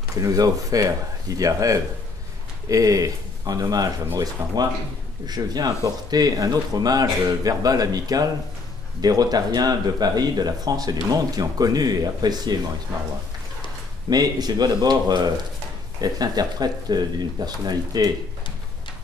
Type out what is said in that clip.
Que nous a offert Lydia Rêve et en hommage à Maurice Marois, je viens apporter un autre hommage verbal amical des Rotariens de Paris, de la France et du monde qui ont connu et apprécié Maurice Marois. Mais je dois d'abord être l'interprète d'une personnalité.